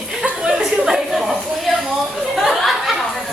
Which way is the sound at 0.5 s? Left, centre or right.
Centre.